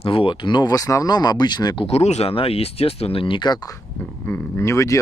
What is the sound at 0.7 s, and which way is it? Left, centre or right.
Speech, left.